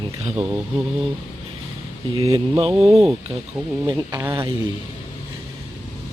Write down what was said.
เขา ยืนเมาก็คงแม่นอาย